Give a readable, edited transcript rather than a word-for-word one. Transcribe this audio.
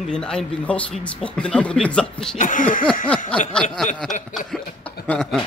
Wir den einen wegen Hausfriedensbruch und den anderen wegen Sachbeschädigung.